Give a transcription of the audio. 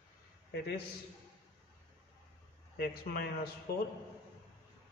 It is x minus 4.